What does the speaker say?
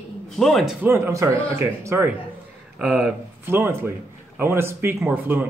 Fluent, fluent. I'm sorry. Okay, sorry. Fluently. I want to speak more fluently.